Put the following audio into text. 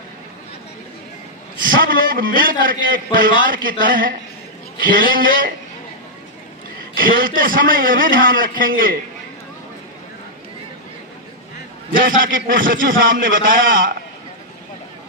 सब लोग मिल करके एक परिवार की तरह खेलेंगे। खेलते समय यह भी ध्यान रखेंगे, जैसा कि कुल सचिव साहब ने बताया।